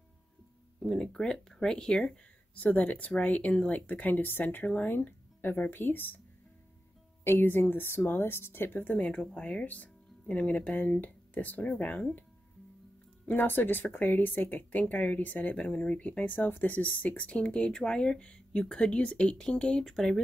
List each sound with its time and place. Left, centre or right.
0.8 s a woman's voice: centre; by 6.2 s left
7.2 s a woman's voice: left
13.3 s a woman's voice: left; by 20.2 s centre